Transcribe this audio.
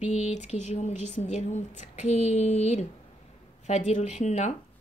كيجيهم الجسم ديالهم ثقيل، فديروا الحنة.